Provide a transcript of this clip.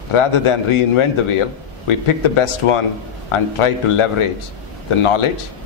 Rather than reinvent the wheel, we pick the best one and try to leverage the knowledge.